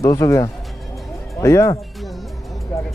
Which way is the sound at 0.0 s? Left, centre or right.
Centre.